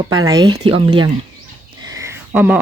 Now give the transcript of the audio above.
ปลาไหลที่ออมเลี้ยง ออมเอา